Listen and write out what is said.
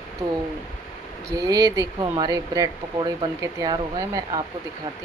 तो ये देखो हमारे ब्रेड पकौड़े बन के तैयार हो गए। मैं आपको दिखाती।